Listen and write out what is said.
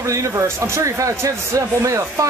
The universe. I'm sure you've had a chance to sample many of the